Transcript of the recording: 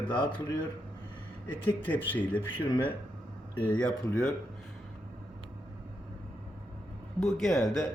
Dağıtılıyor. Tek tepsiyle pişirme yapılıyor. Bu genelde.